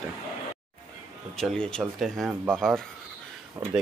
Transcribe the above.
तो चलिए चलते हैं बाहर और देख।